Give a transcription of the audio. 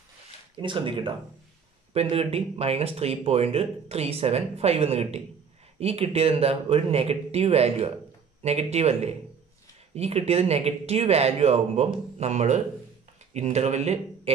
ഇനി ശ്രദ്ധിക്കട്ടോ, ഇപ്പോൾ എന്ത് കിട്ടി? -3.375 എന്ന് കിട്ടി. ഈ കിട്ടിയത് എന്താ? ഒരു നെഗറ്റീവ് വാല്യൂ ആണ്. നെഗറ്റീവ് അല്ലേ? ഈ കിട്ടിയത് നെഗറ്റീവ് വാല്യൂ ആകുമ്പം നമ്മൾ ഇന്റർവെല്ല്.